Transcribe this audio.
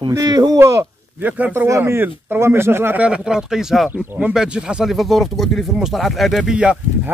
اللي هو اللي كان 3000 شجرة نعطيها لك وتروح تقيسها، ومن بعد تجي تحصل لي في الظروف تقعد لي في المصطلحات الأدبية.